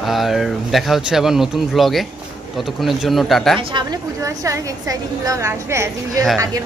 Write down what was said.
আর দেখা হচ্ছে আবার নতুন ভ্লগে, ততক্ষণের জন্য টাটা। সামনে পুজো আসছে, অনেক এক্সাইটিং ব্লগ আসবে অ্যাজ ইউজুয়াল। আগের।